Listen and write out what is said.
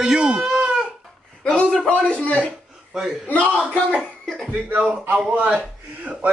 You. The loser punishment. Wait. No, come here. No, I won. Wait.